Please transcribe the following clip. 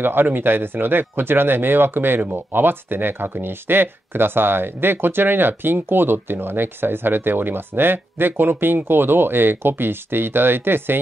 があるみたいですので、こちらね、迷惑メールも合わせてね、確認してください。で、こちらにはピンコードっていうのがね、記載されておりますね。で、このピンコードを、コピーしていただいて、専